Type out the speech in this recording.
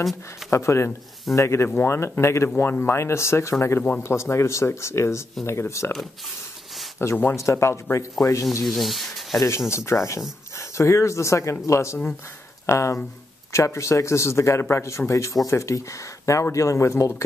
If I put in negative 1, negative 1 minus 6, or negative 1 plus negative 6 is negative 7. Those are one-step algebraic equations using addition and subtraction. So here's the second lesson, chapter 6. This is the guided practice from page 450. Now we're dealing with multiplication.